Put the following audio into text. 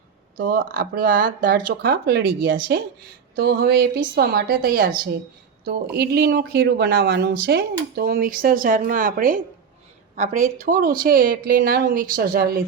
તો આપણું આ દાળ ચોખા પલળી ગયા છે, તો હવે એ પીસવા માટે તૈયાર છે. તો ઈડલીનું ખીરું બનાવવાનું છે. તો મિક્સર જારમાં આપણે થોડું છે એટલે નાનું મિક્સર જાર લીધું.